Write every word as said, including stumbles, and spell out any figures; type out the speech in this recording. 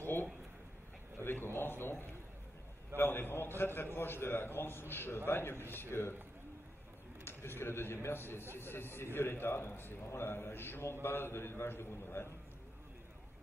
Avec commence donc. Là, on est vraiment très très proche de la grande souche Vagne, puisque, puisque la deuxième mère, c'est Violetta, donc c'est vraiment la, la jument de base de l'élevage de Bruno Vagne.